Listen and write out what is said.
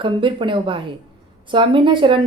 खंबीरपणे उभा आहे. स्वामींना शरण.